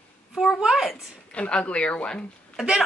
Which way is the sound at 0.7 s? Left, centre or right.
Centre.